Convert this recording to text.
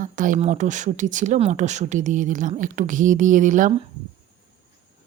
তাই মটরশুঁটি ছিল, মটরশুঁটি দিয়ে দিলাম, একটু ঘি দিয়ে দিলাম।